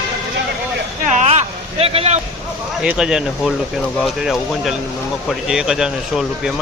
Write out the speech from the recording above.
1016 રૂપિયાનો ભાવ છે. 39 નંબર મગફળી છે, 1016 રૂપિયામાં.